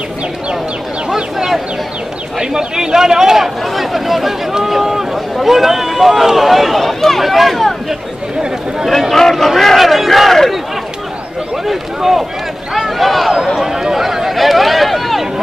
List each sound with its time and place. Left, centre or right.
1.1 s speech: right
3.7 s speech: centre
9.1 s a man's voice: centre
9.8 s battle cry: centre
11.6 s speech: centre
13.6 s speech: centre
14.3 s a sound: centre